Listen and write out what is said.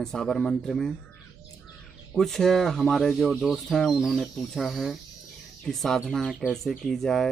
साबर मंत्र में। कुछ हमारे जो दोस्त हैं उन्होंने पूछा है कि साधना कैसे की जाए।